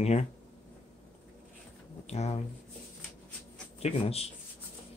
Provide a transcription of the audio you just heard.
Here. Taking this.